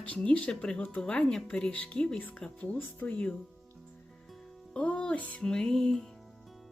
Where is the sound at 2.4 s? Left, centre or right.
Centre.